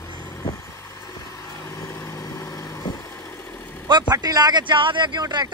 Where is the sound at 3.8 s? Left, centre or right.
Right.